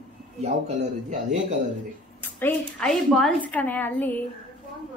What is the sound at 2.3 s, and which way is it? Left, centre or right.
A woman's voice, centre.